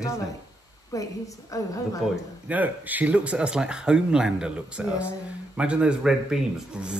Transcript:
Isn't it? Wait, who's... Oh, Homelander. The boy. No, she looks at us like Homelander looks at us. Imagine those red beams.